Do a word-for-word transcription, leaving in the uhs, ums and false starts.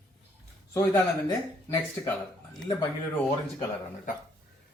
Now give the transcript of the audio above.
So ഇതാണ് അതിന്റെ next colour. നല്ല ഭംഗിയിലൊരു ഓറഞ്ച് കളറാണ് കേട്ടോ.